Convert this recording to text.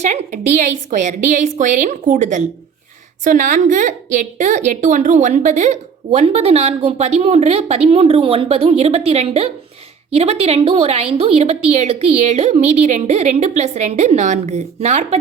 DI square, DI ஸ்கொயரின் கூடுதல். So 4 8 8 1 9, 9 4 13, 13 9 22, 22 ஒரு 5 27க்கு 7, மீதி 2, 2 + 2 4.